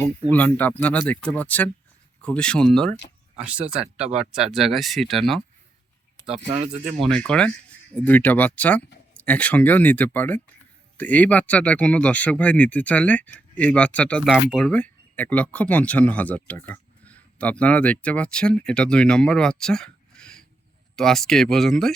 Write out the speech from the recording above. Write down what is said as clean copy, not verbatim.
এবং উলানটা আপনারা দেখতে পাচ্ছেন খুবই সুন্দর আসছে, চারটা বার চার জায়গায় ছিটানো। তো আপনারা যদি মনে করেন দুইটা বাচ্চা একসঙ্গেও নিতে পারেন। তো এই বাচ্চাটা কোনো দর্শক ভাই নিতে চাইলে এই বাচ্চাটার দাম পড়বে 1,55,000 টাকা। তো আপনারা দেখতে পাচ্ছেন এটা 2 নম্বর বাচ্চা। তো আজকে এই পর্যন্তই।